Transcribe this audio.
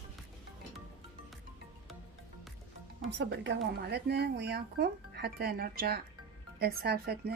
نصب القهوة مالتنا وياكم حتى نرجع لسالفتنا.